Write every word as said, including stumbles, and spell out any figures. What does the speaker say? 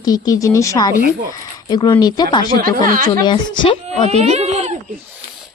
কি কি জিনিস, শাড়ি এগুলো নিতে পাশের দোকানে চলে আসছে ওদেরই।